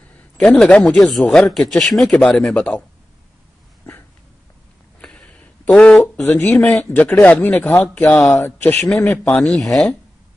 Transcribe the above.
कहने लगा, मुझे ज़ुग़र के चश्मे के बारे में बताओ। तो जंजीर में जकड़े आदमी ने कहा, क्या चश्मे में पानी है?